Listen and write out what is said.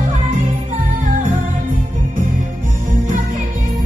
How can you